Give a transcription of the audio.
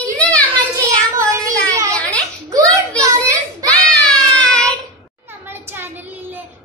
ഇന്ന് നമ്മൾ ചെയ്യാൻ പോകുന്നതാണ് good versus bad. നമ്മളെ ചാനലിലെ.